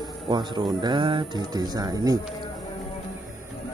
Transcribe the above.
Pos ronda di desa ini.